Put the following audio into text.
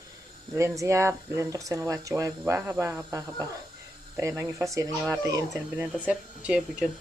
Di leen ziyaar, di leen jox seen wàcc waay bu baax a baax a baax a baax. Tey nag ñu fas yéene ñëwaat ak yéen seen beneen recette ceebu jën.